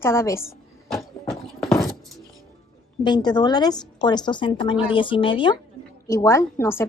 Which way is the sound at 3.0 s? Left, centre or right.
Centre.